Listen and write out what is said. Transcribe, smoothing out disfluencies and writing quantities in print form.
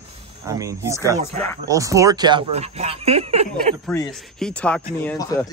I mean, he's got old floor capper. Mr. Prius. He talked me into.